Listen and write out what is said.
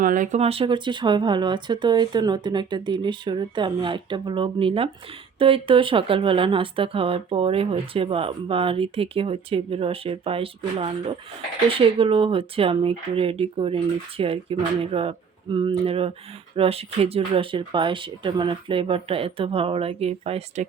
আলাইকুম। আশা করছি সবাই ভালো আছো। তো এই তো নতুন একটা দিনের শুরুতে আমি আরেকটা ব্লগ নিলাম। তো এই তো সকালবেলা নাস্তা খাওয়ার পরে হচ্ছে বাড়ি থেকে হচ্ছে রসের পায়েসগুলো আনলো। তো সেগুলো হচ্ছে আমি একটু রেডি করে নিচ্ছি আর কি। মানে রস খেজুর রসের পায়েস, এটা মানে ফ্লেভারটা এত ভালো লাগে এই পায়েসটা।